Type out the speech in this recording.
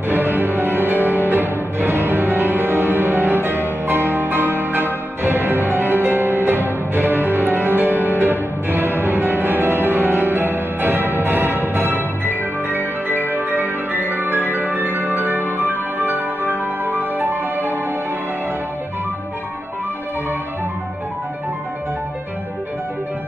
(no speech)